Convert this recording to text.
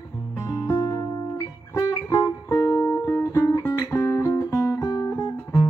(no speech)